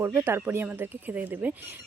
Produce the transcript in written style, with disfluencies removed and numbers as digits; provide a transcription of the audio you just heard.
করবে, তারপরেই আমাদেরকে খেতে দেবে।